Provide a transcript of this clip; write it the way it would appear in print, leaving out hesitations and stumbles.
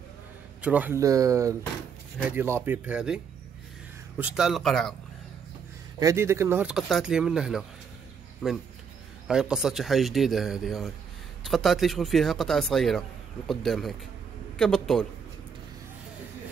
تروح ل هذه la pipe هذه وتطلع القرعة هذه. داك النهار تقطعت لي من هنا، من هاي القصة تاعها جديدة هذه، هاي تقطعت لي شغل فيها قطعه صغيرة من قدام هيك كبالطول.